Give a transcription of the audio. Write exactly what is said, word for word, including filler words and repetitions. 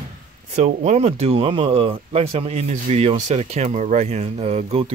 So what I'm gonna do, I'm gonna, uh, like I said, I'm gonna end this video and set a camera right here and uh, go through.